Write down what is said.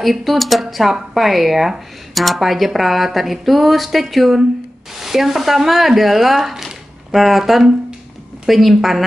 itu tercapai ya. Nah, apa aja peralatan itu? Stay tune. Yang pertama adalah peralatan penyimpanan.